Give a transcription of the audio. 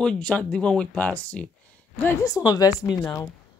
Go jam the one wey pass you. Guy, this one vex me now.